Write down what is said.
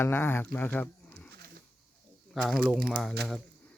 นาคนะครับ กลางลงมานะครับ